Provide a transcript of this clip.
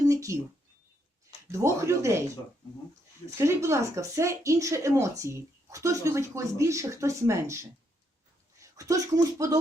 Двох людей. Скажіть, будь ласка, все інше емоції. Хтось любить когось більше, хтось менше. Хтось комусь подобається.